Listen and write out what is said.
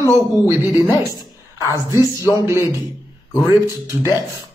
Know who will be the next, as this young lady raped to death.